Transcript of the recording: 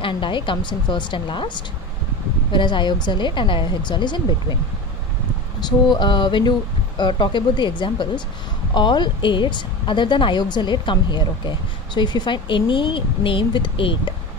And dye comes in first and last, whereas ioxalate and iohexol is in between. So when you talk about the examples, all 8s other than ioxalate come here. Okay, so if you find any name with 8,